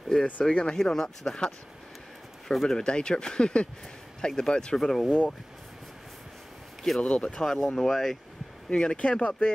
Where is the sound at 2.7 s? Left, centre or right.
Left.